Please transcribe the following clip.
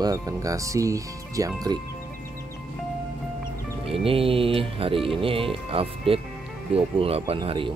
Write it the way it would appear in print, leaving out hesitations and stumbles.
Akan kasih jangkrik. Ini hari ini update 28 hari.